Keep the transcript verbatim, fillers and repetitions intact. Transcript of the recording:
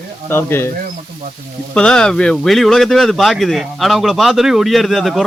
Okay. வேகம் மட்டும் பார்த்துங்க. இப்பதான் வெ- வெளி உலகத்தவே அது பாக்குது. ஆனா உங்களை பார்த்தோன்னே ஒடியாருது அந்த.